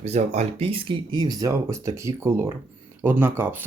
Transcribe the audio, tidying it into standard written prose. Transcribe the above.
Взяв альпійський і взяв ось такий колор. Одна капсула.